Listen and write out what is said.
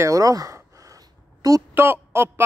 Euro, tutto o